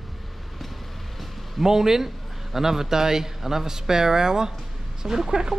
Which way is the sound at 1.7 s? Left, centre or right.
Centre.